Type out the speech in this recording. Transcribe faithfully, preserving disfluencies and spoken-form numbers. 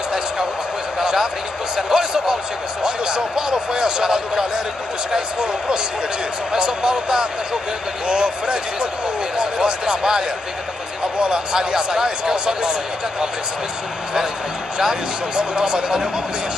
Esticar alguma coisa, já frente do certo. Olha o São Paulo chegando. Olha o São Paulo foi acionado o Calleri, muito buscar esse jogo. Prossiga, Di. Mas São Paulo tá, tá jogando ali. Ô Fred, enquanto o Palmeiras trabalha a bola ali atrás, quero saber se... Já é isso, São Paulo trabalhando ali. Vamos ver.